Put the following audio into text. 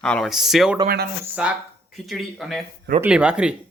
હાલો ભાઈ, સેવ ટમેટાનું શાક, ખીચડી અને રોટલી ભાખરી.